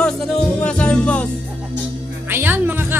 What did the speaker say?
Boss, ano masasabi mo, boss? Ayan mga.